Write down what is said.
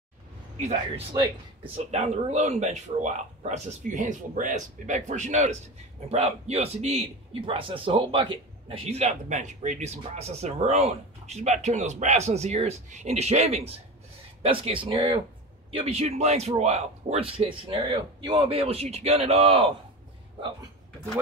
You thought you were slick, could slip down the reloading bench for a while, process a few hands full of brass, be back before she noticed. No problem, you OCD'd, you processed the whole bucket. Now she's out the bench, ready to do some processing of her own. She's about to turn those brass ones of yours into shavings. Best case scenario, you'll be shooting blanks for a while. Worst case scenario, you won't be able to shoot your gun at all. Well, if the